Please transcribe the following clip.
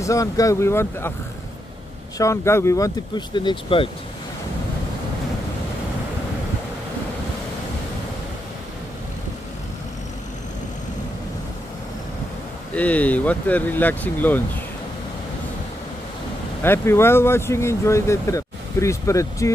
On go, we want, Sean, go, we want to push the next boat. Hey, what a relaxing launch. Happy whale watching, enjoy the trip. Free Spirit 2.